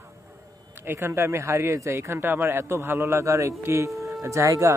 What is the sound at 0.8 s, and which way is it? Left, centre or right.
Speech, right.